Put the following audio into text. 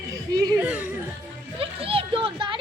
কি?